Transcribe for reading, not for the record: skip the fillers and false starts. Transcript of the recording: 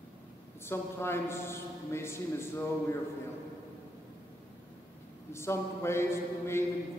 But sometimes it may seem as though we are failing. In some ways, we may even